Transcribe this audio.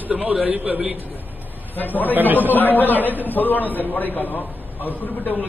ஒரு அறிவிப்பை வெளியிட்டிருக்காரு. அனைத்துக்கும் பொதுவான சார் கோடைக்காலம். அவர் குறிப்பிட்ட.